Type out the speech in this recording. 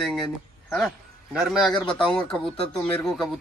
देंगे नहीं, है ना। घर में अगर बताऊंगा कबूतर तो मेरे को कबूतर।